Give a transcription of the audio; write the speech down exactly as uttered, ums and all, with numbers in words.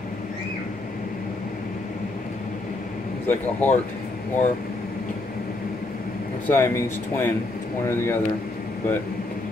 It's like a heart or a Siamese twin, one or the other. But.